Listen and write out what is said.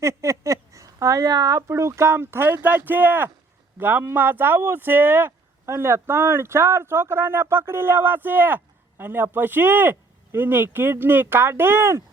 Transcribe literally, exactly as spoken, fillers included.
અહીંયા આપણું કામ થઈ જાય છે. ગામમાં જવું છે અને ત્રણ ચાર છોકરાને પકડી લેવા છે અને પછી એની કિડની કાઢીને.